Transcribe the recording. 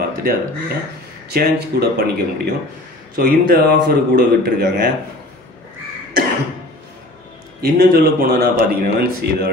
பார்த்துட்டு அதை நீங்கள் சேஞ்ச் கூட பண்ணிக்க முடியும். ஸோ இந்த ஆஃபர் கூட விட்டுருக்காங்க. இன்னும் சொல்ல போனோன்னா பார்த்தீங்கன்னா இதோட.